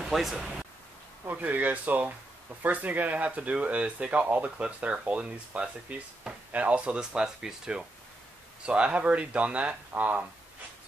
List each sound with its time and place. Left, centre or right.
0.0 s speech: centre
1.3 s speech: right